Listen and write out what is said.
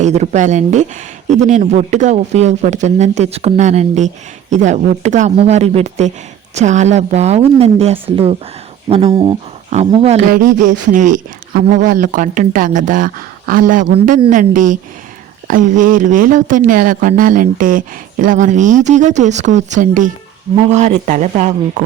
5 రూపాయలండి. ఇది నేను బొట్టుగా ఉపయోగపడుతుందని తెచ్చుకున్నానండి. ఇది బొట్టుగా అమ్మవారికి పెడితే చాలా బాగుందండి. అసలు మనము అమ్మవారు రెడీ చేసినవి అమ్మవార్లు కొంటుంటాం కదా, అలా ఉంటుందండి. అవి వేలు వేలు అవుతాయండి అలా కొనాలంటే. ఇలా మనం ఈజీగా చేసుకోవచ్చండి. అమ్మవారి తల భాగం.